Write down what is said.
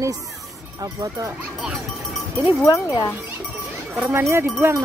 Apa toh? Ini buang ya? Permennya dibuang.